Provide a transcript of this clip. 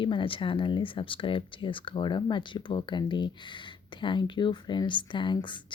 మన ఛానల్ని సబ్స్క్రైబ్ చేసుకోవడం మర్చిపోకండి. Thank you friends, thanks.